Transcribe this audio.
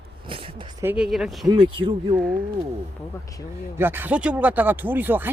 무슨 또 세계 기록이. 동네 기록이요. 뭐가 기록이요? 야, 다섯 접을 갖다가 둘이서 한.